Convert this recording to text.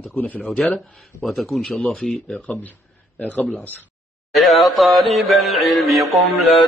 تكون في العجالة وتكون إن شاء الله في قبل العصر. يا طالب العلم قم لا.